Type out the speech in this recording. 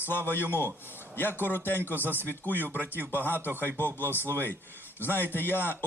Слава йому! Я коротенько засвідкую, братів багато, хай Бог благословить. Знаєте, я.